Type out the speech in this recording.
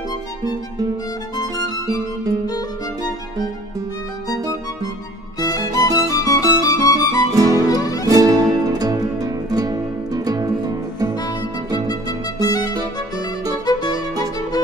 (no speech)